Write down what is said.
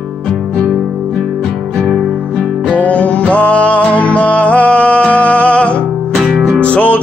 Oh, mama, told